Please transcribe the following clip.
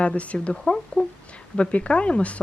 Градусів духовку, випікаємо.